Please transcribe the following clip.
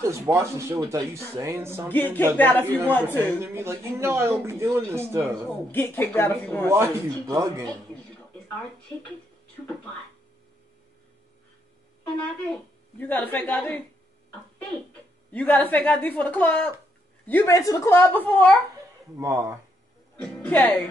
Just watch the show without you saying something. Get kicked out if you want to. Me. Like, you know I don't be doing this stuff. Get kicked out if you want to. Why are you bugging? Is our ticket to fun. An ID. You got a fake ID? A fake. You got a fake ID for the club? You been to the club before? Ma. Okay.